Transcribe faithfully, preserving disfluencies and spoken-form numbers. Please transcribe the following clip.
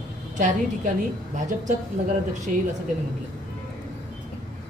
चारही ठिकाणी भाजपचाच नगराध्यक्ष येईल असं त्यांनी म्हटलं.